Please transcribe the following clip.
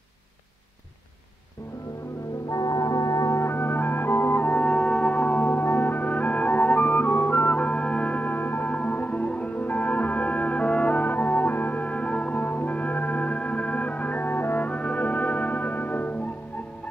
(no speech)